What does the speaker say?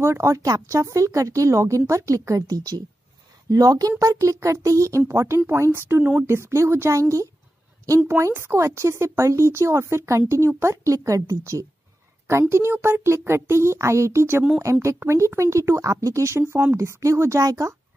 और captcha fill करके login पर क्लिक कर दीजिए। लॉगिन पर क्लिक करते ही important points to note display हो जाएंगे। इन पॉइंट्स को अच्छे से पढ़ लीजिए और फिर कंटिन्यू पर क्लिक कर दीजिए। कंटिन्यू पर क्लिक करते ही IIT Jammu MTech 2022 application form display हो जाएगा।